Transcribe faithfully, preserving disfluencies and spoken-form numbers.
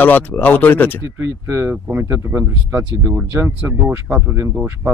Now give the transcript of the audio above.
A luat autoritățile? Am instituit Comitetul pentru Situații de Urgență, douăzeci și patru din douăzeci și patru.